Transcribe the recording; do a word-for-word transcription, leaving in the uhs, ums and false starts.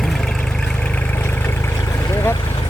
โอเคครับ